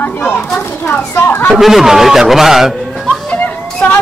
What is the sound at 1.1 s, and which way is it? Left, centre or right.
Speech, left.